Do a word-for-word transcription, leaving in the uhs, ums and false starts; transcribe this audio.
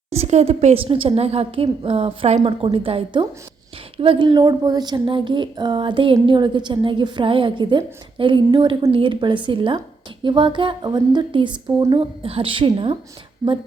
ಮೆಣಸಿನ್ಕಾಯ್ದು ಪೇಸ್ಟ್ನು ಚೆನ್ನಾಗಿ ಹಾಕಿ ಫ್ರೈ ಮಾಡ್ಕೊಂಡಿದ್ದಾಯಿತು. ಇವಾಗ ಇಲ್ಲಿ ನೋಡ್ಬೋದು, ಚೆನ್ನಾಗಿ ಅದೇ ಎಣ್ಣೆಯೊಳಗೆ ಚೆನ್ನಾಗಿ ಫ್ರೈ ಆಗಿದೆ. ಇಲ್ಲಿ ಇನ್ನೂವರೆಗೂ ನೀರು ಬಳಸಿಲ್ಲ. ಇವಾಗ ಒಂದು ಟೀ ಸ್ಪೂನು ಅರಿಶಿಣ ಮತ್ತು.